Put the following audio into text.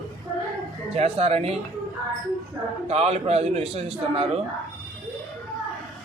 చేస్తారని కావలి ప్రజలు విశ్వసిస్తున్నారు.